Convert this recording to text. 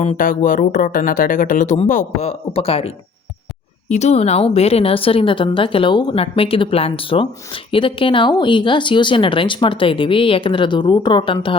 ಉಂಟಾಗುವ ರೂಟ್ ರಾಟನ್ನು ತಡೆಗಟ್ಟಲು ತುಂಬ ಉಪಕಾರಿ. ಇದು ನಾವು ಬೇರೆ ನರ್ಸರಿಯಿಂದ ತಂದ ಕೆಲವು ನಟ್ಮೆಕ್ಕಿದು ಪ್ಲ್ಯಾಂಟ್ಸು. ಇದಕ್ಕೆ ನಾವು ಈಗ COCಯನ್ನು ಡ್ರೆಂಚ್ ಮಾಡ್ತಾ ಇದ್ದೀವಿ, ಯಾಕೆಂದರೆ ಅದು ರೂಟ್ ರಾಟ್ ಅಂತಹ.